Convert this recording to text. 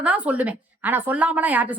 தான் சொல்லுவேன். ஆனா சொல்லாமலாம் யார்கிட்ட.